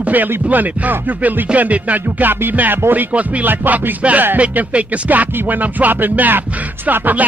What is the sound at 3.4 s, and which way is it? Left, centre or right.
Music, right.